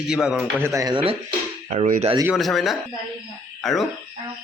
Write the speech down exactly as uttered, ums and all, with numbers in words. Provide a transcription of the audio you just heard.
কি বা গৰম কৰিছে তাইহে জানে। আৰু এইটো আজি কি বনাইছে মাইনা? আৰু?